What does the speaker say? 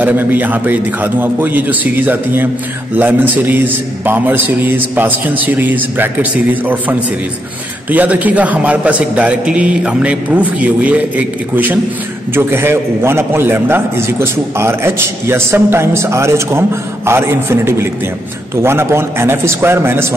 बारे में भी यहाँ पे दिखा दूं आपको। ये जो सीरीज आती हैं, Lyman series, Balmer series, Paschen series, Brackett series और फंड सीरीज। तो याद रखिएगा हमारे पास एक डायरेक्टली हमने प्रूफ किए हुई है एक इक्वेशन जो कि है 1 upon lambda is equal to RH, या sometimes RH को हम are infinity भी लिखते हैं। तो 1 upon NF square minus